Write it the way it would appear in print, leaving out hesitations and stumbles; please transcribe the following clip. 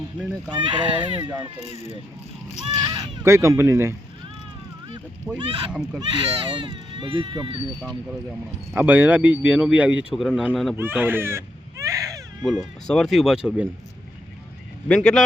કંપનીને કામ કરવાવાળાને જાણ કરવી જોઈએ. કઈ કંપનીને? એ તો કોઈ બી કામ કરતી હોય, હવે બધી જ કંપનીઓ કામ કરે છે હમણાં. આ બહેરા બી બહેનો બી આવી છે, છોકરા નાના નાના ભૂલકાઓ લઈને. બોલો, સવારથી ઊભા છો બેન? બેન, કેટલા?